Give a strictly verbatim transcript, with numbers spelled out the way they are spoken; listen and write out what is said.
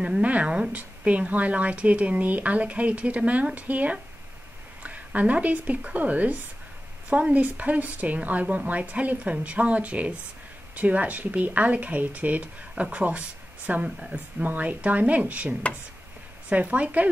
Amount being highlighted in the allocated amount here, and that is because from this posting I want my telephone charges to actually be allocated across some of my dimensions. So if I go